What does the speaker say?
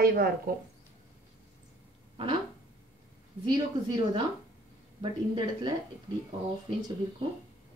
5ஆக இருக்கும். ஆனால் 0க்கு 0 தான். பட் இந்த இடத்துல இப்படி ஆஃப் இன்ச் எப்படி இருக்கும்?